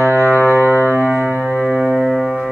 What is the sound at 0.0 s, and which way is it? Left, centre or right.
Music, right.